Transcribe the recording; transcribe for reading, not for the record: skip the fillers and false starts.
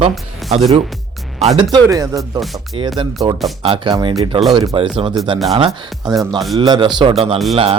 അതൊരു അടുത്തൊരു ഏദൻ തോട്ടം ആക്കാൻ വേണ്ടിയിട്ടുള്ള ഒരു പരിശ്രമത്തിൽ തന്നെയാണ്. അതിന് നല്ല രസമാട്ടോ, നല്ല.